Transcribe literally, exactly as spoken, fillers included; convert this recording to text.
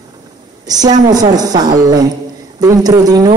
Siamo farfalle, dentro di noi.